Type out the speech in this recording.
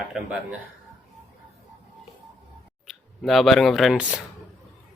காட்டுறேன் பாருங்கள். இந்தா பாருங்கள் ஃப்ரெண்ட்ஸ்.